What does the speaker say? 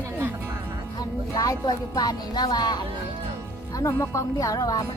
อันหลายตัวอยู่ป่านนี่แล้วว่าอันนี้ เอานมมากองเดียวแล้วว่ามัน